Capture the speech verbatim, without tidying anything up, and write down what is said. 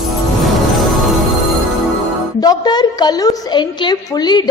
Doctor Kallur's Enclave fully.